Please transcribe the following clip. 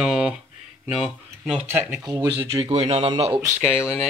No technical wizardry going on. I'm not upscaling it.